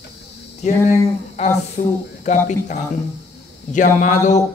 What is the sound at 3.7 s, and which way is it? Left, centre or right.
Speech, left.